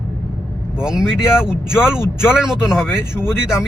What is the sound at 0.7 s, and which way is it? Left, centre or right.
Speech, centre.